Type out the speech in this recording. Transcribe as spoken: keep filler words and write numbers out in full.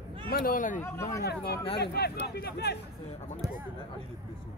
Man, all of it. Bang, na na. Eh, I'm on the play, Ali dey play so.